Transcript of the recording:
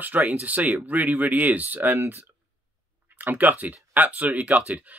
Frustrating to see, it really, really is. And I'm gutted, absolutely gutted.